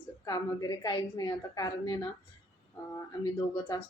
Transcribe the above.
काम वगैरे काहीच नाही आता, कारण आहे ना आम्ही दोघंच असतो.